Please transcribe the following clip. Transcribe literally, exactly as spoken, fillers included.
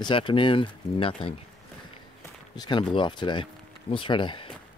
This afternoon, nothing. Just kind of blew off today. We'll try to